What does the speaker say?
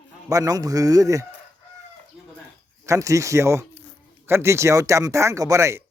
บ้านหนองผือดิ คันสีเขียว คันสีเขียวจำทางก็บ่ได้